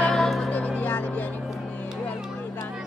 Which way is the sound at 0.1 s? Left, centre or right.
Centre.